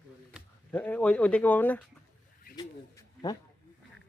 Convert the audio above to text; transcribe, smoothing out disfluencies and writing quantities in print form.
ওইদিকে পাবেন না? হ্যাঁ।